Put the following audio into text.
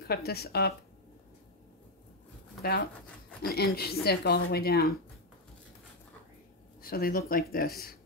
Cut this up about an inch thick all the way down, so they look like this.